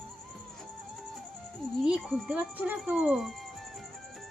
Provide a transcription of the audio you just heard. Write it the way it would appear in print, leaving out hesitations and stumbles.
ইরি, খুলতে পারছি না তো।